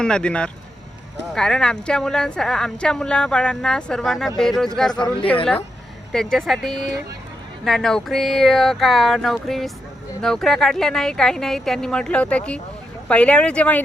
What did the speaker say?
नाही देणार? कारण आमच्या मुलाबाळांना सर्वांना बेरोजगार करून ठेवलं. त्यांच्यासाठी ना नोकरी का नोकऱ्या काढल्या नाही, काही नाही. त्यांनी म्हटलं होतं की पहिल्या वेळेस जेव्हा.